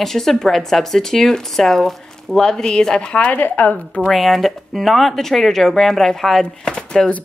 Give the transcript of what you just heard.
It's just a bread substitute, so love these. I've had a brand, not the Trader Joe brand, but I've had those.